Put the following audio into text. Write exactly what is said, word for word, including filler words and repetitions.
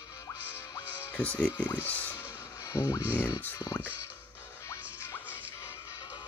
Because it is, oh man, it's long.